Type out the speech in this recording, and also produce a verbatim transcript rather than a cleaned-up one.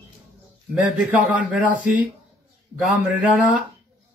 મેં ભીખા ખાન મેરાસી, ગામ રેડાણા.